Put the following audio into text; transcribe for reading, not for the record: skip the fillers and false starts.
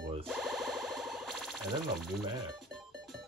Was. And then I'll be mad.